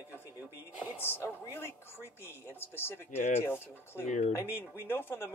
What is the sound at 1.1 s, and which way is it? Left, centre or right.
Speech, left.